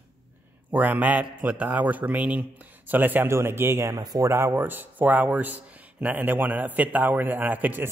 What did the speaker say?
Where I'm at with the hours remaining. So let's say I'm doing a gig and I'm at 4 hours, and they want a fifth hour, and I could.